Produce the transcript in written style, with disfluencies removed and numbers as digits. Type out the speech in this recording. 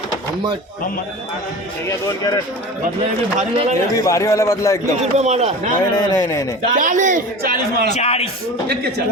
ये भी भारी वाला बदला एकदम. 30 रुपये माळा. नहीं नहीं नहीं नहीं नहीं. 40. 40 माळा. 40.